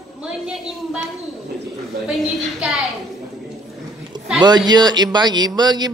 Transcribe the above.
Menyeimbangi pendidikan. Menyeimbangi.